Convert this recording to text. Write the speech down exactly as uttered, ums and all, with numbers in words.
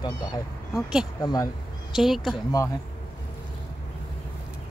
Ok. Mà chế cơ. Mò.